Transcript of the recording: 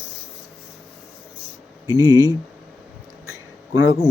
ইনি কোনো রকম।